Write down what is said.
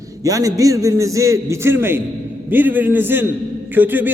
Yani birbirinizi bitirmeyin. Birbirinizin kötü bir